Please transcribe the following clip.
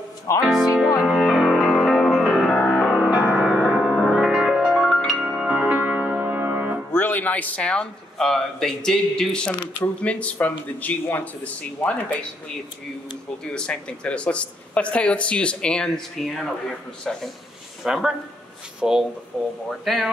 On C1. Really nice sound. They did do some improvements from the G1 to the C1, and basically if you will do the same thing to this, let's use Ann's piano here for a second. Remember, fold the full board down.